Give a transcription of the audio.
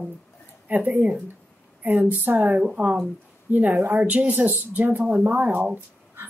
at the end. And so, you know, our Jesus, gentle and mild.